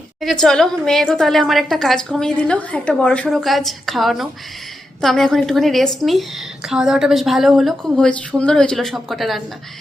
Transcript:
ঠিক আছে চলো, মেয়ে তো তাহলে আমার একটা কাজ কমিয়ে দিল, একটা বড়সড় কাজ খাওয়ানো। তো আমি এখন একটুখানি রেস্ট নিই। খাওয়া দাওয়াটা বেশ ভালো হলো, খুব সুন্দর হয়েছিল সব কটা রান্না।